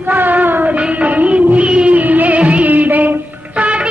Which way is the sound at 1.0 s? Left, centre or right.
Right.